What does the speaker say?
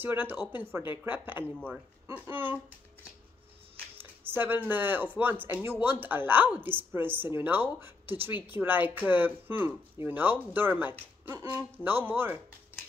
You are not open for their crap anymore. Seven of Wands, and you won't allow this person, you know, to treat you like, you know, doormat. No more.